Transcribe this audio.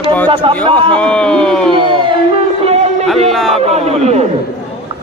पहुंच चुकी है। हल्ला बोल।